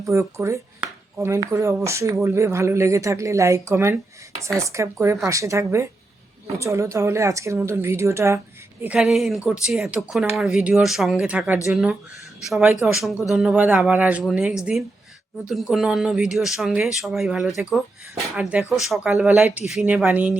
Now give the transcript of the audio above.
প্রয়োগ করে কমেন্ট করে অবশ্যই বলবে। ভালো লেগে থাকলে like, comment, subscribe করে পাশে থাকবে। তো চলো তাহলে আজকের মতন ভিডিওটা এখানে এন্ড করছি। এতক্ষণ আমার ভিডিওর সঙ্গে থাকার জন্য সবাইকে অসংখ্য ধন্যবাদ। আবার আসবো নেক্সট দিন নতুন কোনো অন্য ভিডিওর সঙ্গে। সবাই ভালো থেকো। আর দেখো সকালবেলায় টিফিনে বানিয়ে।